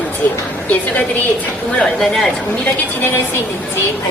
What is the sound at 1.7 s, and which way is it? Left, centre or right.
Speech, centre.